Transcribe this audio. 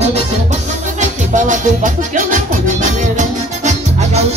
Bola do vato que eu não vou vaneirão.